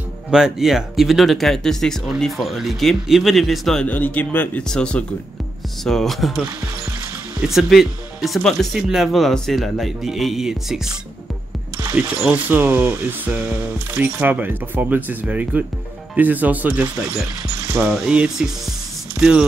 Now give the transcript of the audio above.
But yeah, even though the characteristics only for early game, even if it's not an early game map, it's also good. So it's about the same level, I'll say, like the AE86, which also is a free car, but its performance is very good. This is also just like that. Well, AE86 still